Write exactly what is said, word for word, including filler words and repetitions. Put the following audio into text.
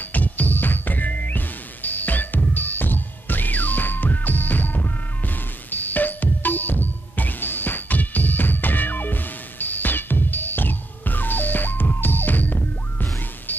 (no speech)